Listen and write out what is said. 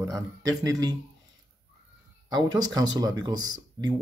And definitely I will just cancel her because the